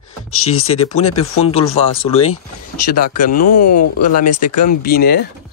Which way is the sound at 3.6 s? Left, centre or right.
Left.